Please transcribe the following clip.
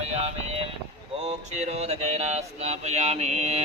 గోక్షీరోదకేన స్నాపయామి.